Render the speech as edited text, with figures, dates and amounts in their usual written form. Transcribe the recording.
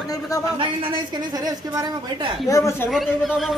नहीं बता। नहीं नहीं, इसके नहीं सर, इसके बारे में बैठा है। ये वो शरबत नहीं बता।